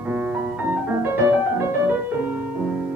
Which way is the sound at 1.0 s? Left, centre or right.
Right.